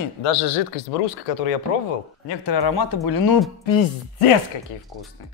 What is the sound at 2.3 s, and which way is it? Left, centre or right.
Speech, left.